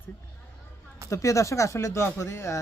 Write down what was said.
তো প্রিয় দর্শক, আসলে দোয়া করি।